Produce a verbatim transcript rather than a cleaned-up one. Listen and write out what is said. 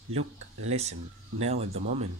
Look, listen, now is the moment.